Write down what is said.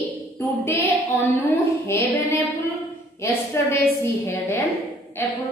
Today Anu have an apple, yesterday she had an apple.